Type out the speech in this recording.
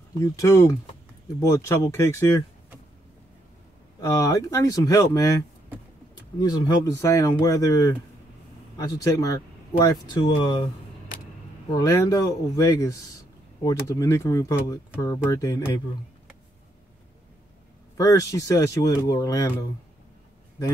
YouTube, your boy Chavo Cakes here. I need some help, man. I need some help deciding on whether I should take my wife to Orlando or Vegas or the Dominican Republic for her birthday in April. First, she said she wanted to go to Orlando. Then